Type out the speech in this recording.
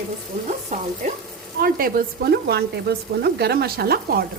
Tablespoon salt, 1 tablespoon, 1 tablespoon garam masala powder.